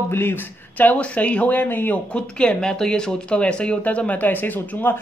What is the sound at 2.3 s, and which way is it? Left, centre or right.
Speech, centre.